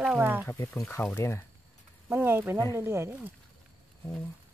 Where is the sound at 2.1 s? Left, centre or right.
Right.